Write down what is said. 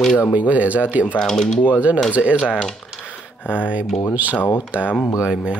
Bây giờ mình có thể ra tiệm vàng mình mua rất là dễ dàng. 2, 4, 6, 8, 10, 12.